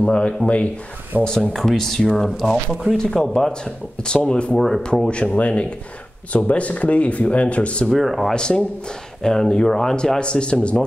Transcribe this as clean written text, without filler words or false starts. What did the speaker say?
may also increase your alpha critical, but it's only for approach and landing. So basically, if you enter severe icing and your anti-ice system is not